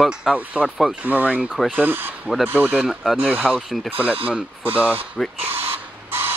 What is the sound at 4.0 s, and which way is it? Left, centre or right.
Speech, right.